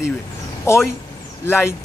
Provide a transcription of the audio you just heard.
Caribe. Hoy la